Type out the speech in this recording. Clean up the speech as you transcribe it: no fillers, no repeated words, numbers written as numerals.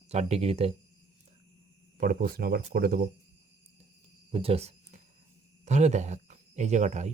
4 ডিগ্রিতে। পরে প্রশ্ন আবার করে দেবো, বুঝছস? তাহলে দেখ, এই জায়গাটায়।